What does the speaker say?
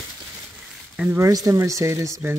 And where's the Mercedes-Benz?